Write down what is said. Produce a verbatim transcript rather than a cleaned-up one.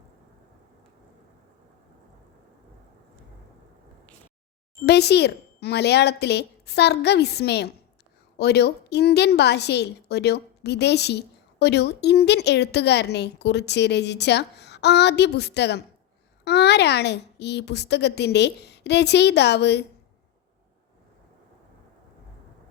ബഷീർ മലയാളത്തിലെ സർഗവിസ്മയം. ഒരു ഇന്ത്യൻ ഭാഷയിൽ ഒരു വിദേശി ഒരു ഇന്ത്യൻ എഴുത്തുകാരനെ കുറിച്ച് രചിച്ച ആദ്യ പുസ്തകം. ആരാണ് ഈ പുസ്തകത്തിന്റെ രചയിതാവ്?